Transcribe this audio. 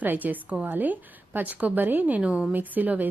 Fry చేసుకోవాలి. పచ్చి కొబ్బరి నేను మిక్సీలో.